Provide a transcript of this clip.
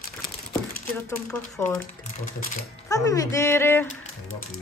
Ho tirato un po' forte. Fammi vedere.